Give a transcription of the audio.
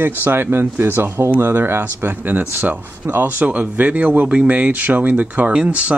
Excitement is a whole nother aspect in itself. Also, a video will be made showing the car inside.